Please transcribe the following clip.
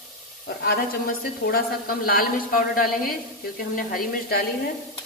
और आधा चम्मच से थोड़ा सा कम लाल मिर्च पाउडर डालेंगे क्योंकि हमने हरी मिर्च डाली है।